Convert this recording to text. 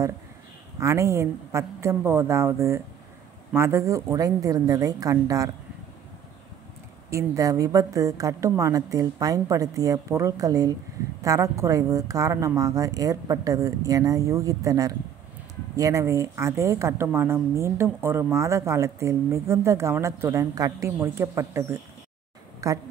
அணையின் 19வது மதகு உடைந்திருந்ததைக் கண்டார். இந்த விபத்து கட்டுமானத்தில் பயன்படுத்திய பொருட்களில் தரக்குறைவு காரணமாக ஏற்பட்டது என யூகித்தனர். எனவே அதே கட்டுமானம் மீண்டும் ஒரு மாத காலத்தில் மிகுந்த கவனத்துடன் கட்டி முடிக்கப்பட்டது.